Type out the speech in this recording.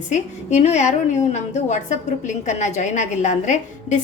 ಇನ್ನು ಯಾರು ನೀವು ನಮ್ಮದು ವಾಟ್ಸಪ್ ಗ್ರೂಪ್ ಲಿಂಕನ್ನು ಜಾಯ್ನ್ ಆಗಿಲ್ಲ ಅಂದರೆ.